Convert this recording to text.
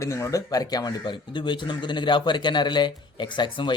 നിങ്ങളോട് വരയ്ക്കാൻ വേണ്ടി പറയും. ഇത് ഉപയോഗിച്ച് നമുക്ക് ഇതിന്റെ ഗ്രാഫ് വരയ്ക്കാൻ അറിയില്ലേ? X ആക്സും Y.